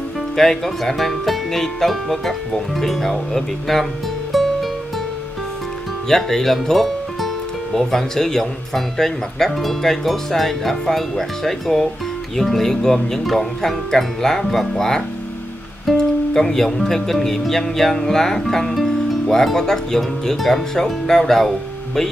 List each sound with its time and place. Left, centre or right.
0.4 s speech: centre
4.3 s music: centre
6.0 s speech: centre